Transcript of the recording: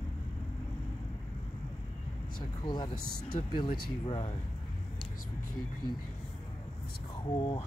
So call that a stability row, because we're keeping this core.